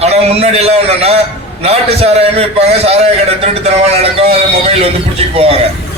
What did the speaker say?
ஆனா முன்னாடி எல்லாம் என்னன்னா நாட்டு சாராயமே விற்பாங்க, சாராய கடை திருட்டுத்தனமா நடக்கும், அதை மொபைல் வந்து பிடிச்சிட்டு போவாங்க.